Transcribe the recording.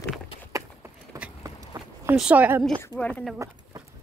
I'm sorry, I'm just running around.